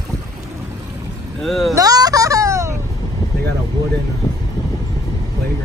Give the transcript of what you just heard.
Ugh. No! They got a wooden playground.